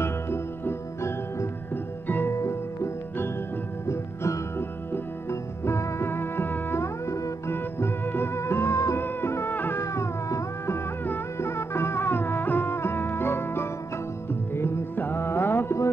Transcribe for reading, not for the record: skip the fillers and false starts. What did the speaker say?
इंसाफ।